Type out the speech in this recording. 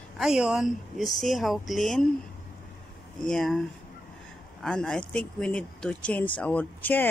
Ayun, you see how clean? Yeah. And I think we need to change our chair.